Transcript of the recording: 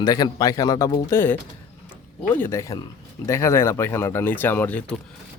দেখেন পায়খানাটা বলতে ওই যে দেখেন, দেখা যায় না পায়খানাটা নিচে, আমার যেহেতু।